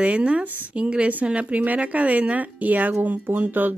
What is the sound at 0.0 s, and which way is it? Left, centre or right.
A woman's voice, right.